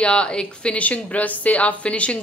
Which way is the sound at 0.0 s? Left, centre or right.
Left.